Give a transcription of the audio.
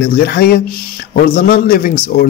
غير حية، or the non-living or.